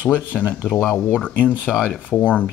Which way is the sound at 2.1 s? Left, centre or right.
Left.